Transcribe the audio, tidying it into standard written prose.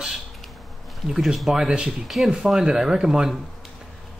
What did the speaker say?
You could just buy this. If you can't find it, I recommend.